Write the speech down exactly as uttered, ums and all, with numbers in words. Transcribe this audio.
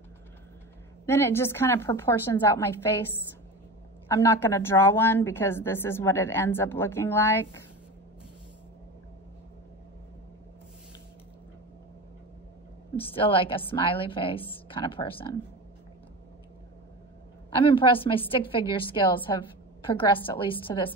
Then it just kind of proportions out my face. I'm not gonna draw one because this is what it ends up looking like. I'm still like a smiley face kind of person. I'm impressed my stick figure skills have progressed at least to this